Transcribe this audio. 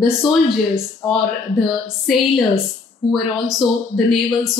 The soldiers or the sailors who were also the naval